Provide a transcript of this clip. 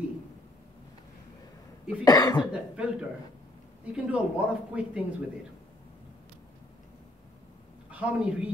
If you insert that filter, you can do a lot of quick things with it. How many reads